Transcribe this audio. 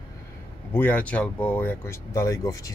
bujać albo jakoś dalej go wcisnąć.